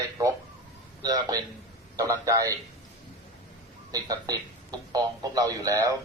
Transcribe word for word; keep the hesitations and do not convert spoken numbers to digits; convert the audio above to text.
ครบ เพื่อเป็นกำลังใจ สิ่งศักดิ์สิทธิ์คุ้มครองพวกเราอยู่แล้ว